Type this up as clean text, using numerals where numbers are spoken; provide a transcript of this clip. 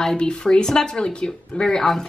Be free. So that's really cute, very on